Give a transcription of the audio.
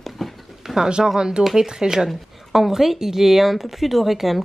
Enfin, genre un doré très jaune. En vrai, il est un peu plus doré quand même.